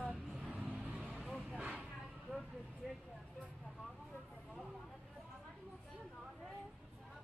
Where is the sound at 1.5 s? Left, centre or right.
Centre.